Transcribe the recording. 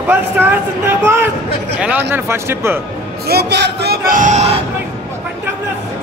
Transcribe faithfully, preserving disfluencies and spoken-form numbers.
ఎలా ఉందండి first trip? Super super.